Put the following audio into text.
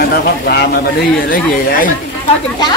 Người ta phát quà mà bà đi về lấy gì vậy?